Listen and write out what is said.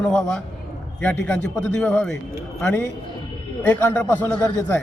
व्हावा, या ठिकाणचे पथदिवे व्हावे आणि एक अंडरपास होणं गरजेचं आहे.